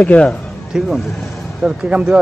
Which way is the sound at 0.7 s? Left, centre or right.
Centre.